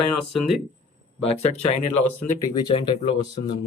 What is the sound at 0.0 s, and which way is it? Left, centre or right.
Speech, left.